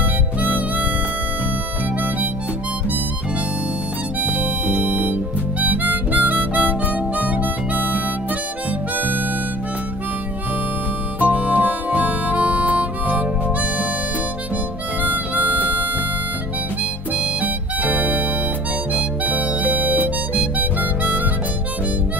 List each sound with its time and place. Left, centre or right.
0.4 s harmonica: right
4.2 s harmonica: right
11.1 s music: right
15.0 s harmonica: right
17.2 s harmonica: right